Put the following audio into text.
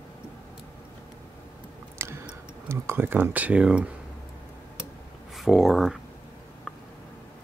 I'll click on 2, 4.